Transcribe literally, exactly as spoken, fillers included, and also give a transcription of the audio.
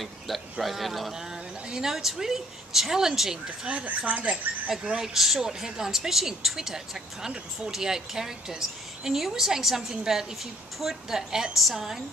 That great headline. Oh, no. And, you know, it's really challenging to find, find a, a great short headline, especially in Twitter. It's like one hundred forty-eight characters. And you were saying something about if you put the at sign.